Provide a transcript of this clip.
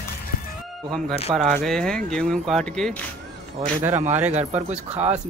तो हम घर पर आ गए हैं गेहूँ काट के, और इधर हमारे घर पर कुछ खास।